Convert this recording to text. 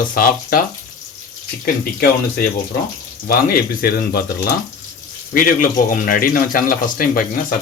சாஃப்டாக சிக்கன் டிக்கா ஒன்று செய்ய போகிறோம். வாங்க எப்படி செய்கிறதுன்னு பார்த்துடலாம். வீடியோக்குள்ளே போக முன்னாடி நம்ம சேனலை ஃபஸ்ட் டைம் பார்த்தீங்கன்னா.